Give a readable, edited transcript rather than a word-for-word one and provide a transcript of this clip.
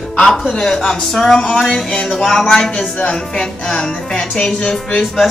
I put a serum on it, and the one I like is the Fantasia Frizz Buster.